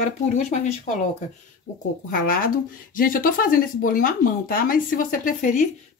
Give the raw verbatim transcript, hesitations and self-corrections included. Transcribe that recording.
Agora, por último, a gente coloca o coco ralado. Gente, eu tô fazendo esse bolinho à mão, tá? Mas se você preferir,